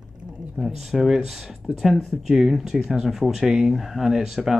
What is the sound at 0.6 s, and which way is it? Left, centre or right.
Speech, centre.